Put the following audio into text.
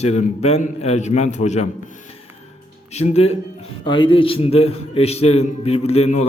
Ben Ercüment Hocam. Şimdi aile içinde eşlerin birbirlerine olan